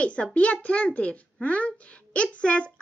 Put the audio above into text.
So be attentive. It says